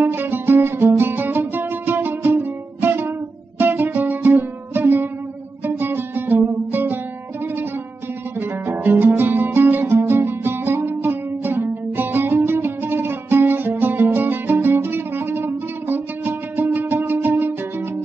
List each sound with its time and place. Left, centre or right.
0.0 s music: right
8.4 s music: right